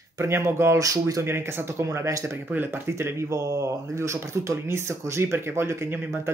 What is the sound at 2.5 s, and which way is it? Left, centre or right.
Speech, right.